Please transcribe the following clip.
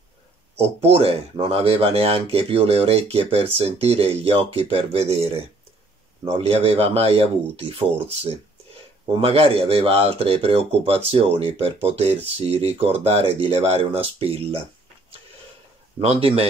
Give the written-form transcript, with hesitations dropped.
Oppure non aveva neanche più le orecchie per sentire e gli occhi per vedere. Non li aveva mai avuti, forse. O magari aveva altre preoccupazioni per potersi ricordare di levare una spilla. Non di meno.